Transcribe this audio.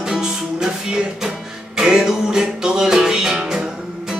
Hagamos una fiesta que dure todo el día.